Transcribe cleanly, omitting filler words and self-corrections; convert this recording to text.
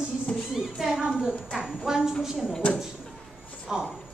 其实是在他们的感官出现了问题，哦。